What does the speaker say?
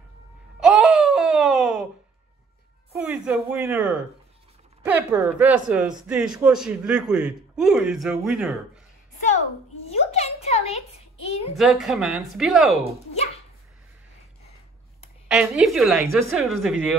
Oh! Who is the winner? Pepper versus dishwashing liquid. Who is the winner? So you can tell it in the comments below. Yeah. And if you like the style of the video,